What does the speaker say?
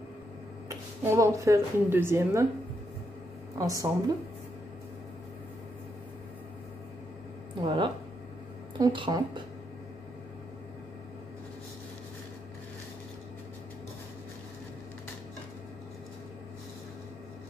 On va en faire une deuxième ensemble. Voilà, on trempe.